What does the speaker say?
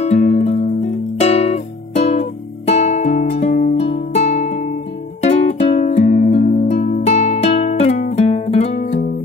(no speech)